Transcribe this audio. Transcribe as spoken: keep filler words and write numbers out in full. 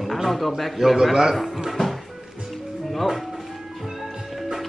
I don't go back to that You don't go back? restaurant. Mm-mm. Nope.